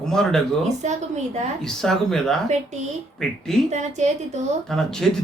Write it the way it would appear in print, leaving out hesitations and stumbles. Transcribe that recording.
కుమారుడగు ఇస్సాకు మీద ఇస్సాకు మీద పెట్టి పెట్టి తన చేతితో తన చేతి.